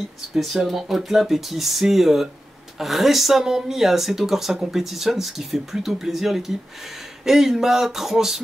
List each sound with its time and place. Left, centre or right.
0.3 s speech: centre